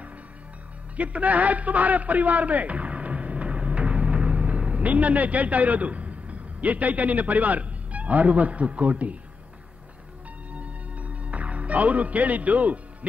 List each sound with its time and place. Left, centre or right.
0.9 s a man's voice: right
10.5 s music: right